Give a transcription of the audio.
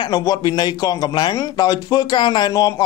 នុវត្តវិន័យកងកម្លាំង ដោយធ្វើការណែនាំ។